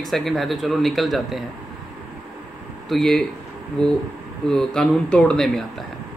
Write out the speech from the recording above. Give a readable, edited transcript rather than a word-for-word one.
Second है तो चलो निकल जाते हैं, तो ये वो कानून तोड़ने में आता है।